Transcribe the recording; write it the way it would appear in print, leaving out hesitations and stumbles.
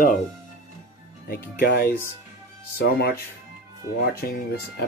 So, thank you guys so much for watching this